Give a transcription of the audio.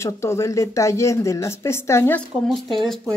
Todo el detalle de las pestañas, como ustedes pueden.